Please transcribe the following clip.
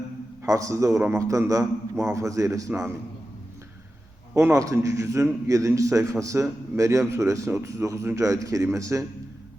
Haksızlığa uğramaktan da muhafaza eylesin. Amin. 16. Cüzün 7. sayfası, Meryem suresinin 39. ayet-i kerimesi.